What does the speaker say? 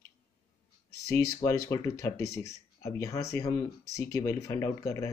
C square equal to 36। अब यहाँ से हम सी की value find out कर रहे हैं।